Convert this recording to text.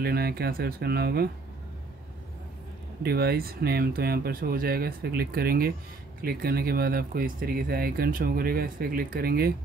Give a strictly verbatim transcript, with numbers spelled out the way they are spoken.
लेना है। क्या सर्च करना होगा, डिवाइस नेम, तो यहाँ पर शो हो जाएगा। इस पर क्लिक करेंगे। क्लिक करने के बाद आपको इस तरीके से आइकन शो करेगा, इस पर क्लिक करेंगे।